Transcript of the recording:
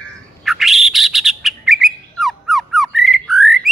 (no speech)